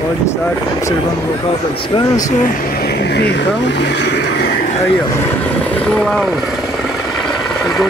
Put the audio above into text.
Pode estar observando o local para descanso. Enfim, então, aí ó, chegou lá chegou.